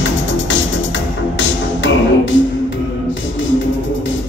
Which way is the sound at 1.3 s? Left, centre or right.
Left.